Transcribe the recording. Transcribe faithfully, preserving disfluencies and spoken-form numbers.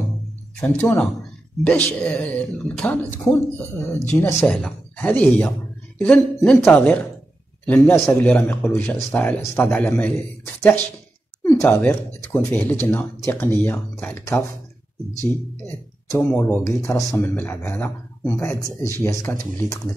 فهمتونا؟ باش الكان تكون تجينا سهلة. هذه هي. إذا ننتظر للناس هذو اللي راهم يقولوا استاد على ما تفتحش، ننتظر تكون فيه لجنة تقنية تاع الكاف تجي t'homologuer ترسم الملعب هذا، ومن بعد J S K تولي تقدر.